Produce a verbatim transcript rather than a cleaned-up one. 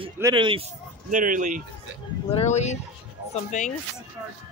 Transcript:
Literally, literally. Literally, some things.